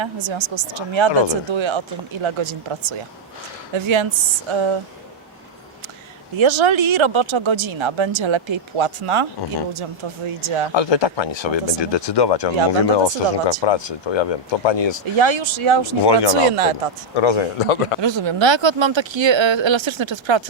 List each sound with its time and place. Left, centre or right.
0.0 s speech: right
6.3 s speech: right
10.8 s speech: left
15.2 s speech: right
16.0 s speech: left
16.5 s speech: right
17.2 s a man's voice: left
18.0 s speech: right